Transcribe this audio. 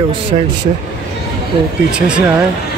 उस साइड से, वो पीछे से आए।